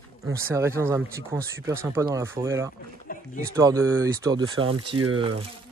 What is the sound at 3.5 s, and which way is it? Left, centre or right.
Speech, centre.